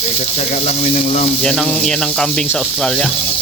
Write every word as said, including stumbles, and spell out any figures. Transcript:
Nagtsatsaga lang kami ng lamb. Yan ang yan ang kambing sa Australia.